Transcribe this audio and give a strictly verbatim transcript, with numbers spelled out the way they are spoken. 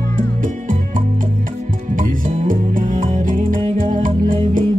Disimular y negar la evidencia.